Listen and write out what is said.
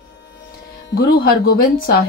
Guru Hargobind Sahib.